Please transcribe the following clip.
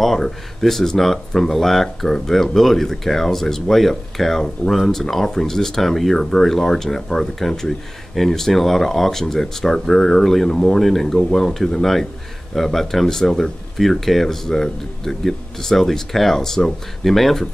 Water. This is not from the lack or availability of the cows, as way up cow runs and offerings this time of year are very large in that part of the country, and you're seeing a lot of auctions that start very early in the morning and go well into the night by the time they sell their feeder calves to get to sell these cows. So demand for